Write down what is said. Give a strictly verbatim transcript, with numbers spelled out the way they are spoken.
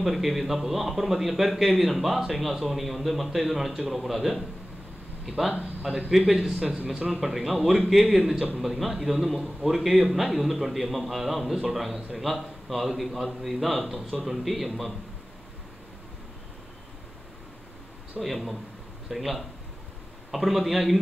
Per KV இருந்தால் போதும். அப்புறம் பார்த்தீங்கன்னா பெர் கேவி நண்பா, சரிங்களா? ஸோ நீங்கள் வந்து மற்ற எதுவும் நினச்சிக்கிட கூடாது. இப்போ அந்த creepage distance measurement பண்ணுறீங்களா, ஒரு கேவி இருந்துச்சு அப்படின்னு பார்த்தீங்கன்னா இது வந்து ஒரு கேவி அப்படின்னா இது வந்து டுவெண்ட்டி எம்எம், அதை தான் வந்து சொல்கிறாங்க, சரிங்களா? அதுக்கு அது இதுதான் அர்த்தம். So twenty mm, so mm, சரிங்களா? அப்புறம் பார்த்தீங்கன்னா.